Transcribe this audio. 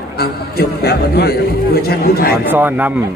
เอาจบแบบวันนี้เวอร์ชันผู้ชาย ออนซอนนำ